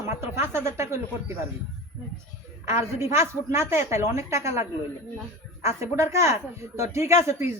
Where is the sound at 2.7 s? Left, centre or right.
Right.